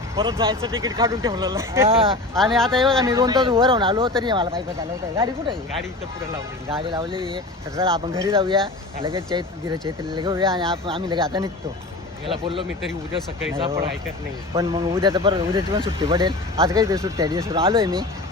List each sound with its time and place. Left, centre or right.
0.2 s speech: centre
2.3 s speech: centre
3.0 s speech: centre
6.7 s speech: centre